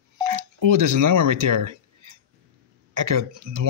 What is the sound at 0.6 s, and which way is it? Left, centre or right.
Speech, right.